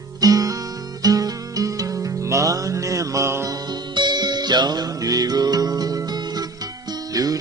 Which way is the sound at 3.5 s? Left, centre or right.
Right.